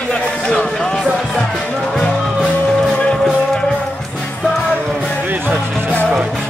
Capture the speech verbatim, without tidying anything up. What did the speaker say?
Zbliża ci się skończy.